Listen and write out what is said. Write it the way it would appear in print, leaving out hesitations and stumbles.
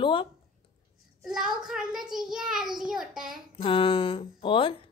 लो आप। पुलाव खाना चाहिए, हेल्दी होता है। हाँ, और?